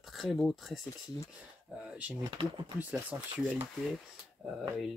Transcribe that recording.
Très beau, très sexy. J'aimais beaucoup plus la sensualité et